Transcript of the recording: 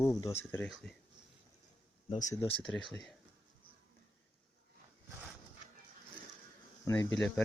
Досить рихлий. Досить-досить рихлий. Вони біля.